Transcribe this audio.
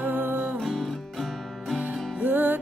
Look.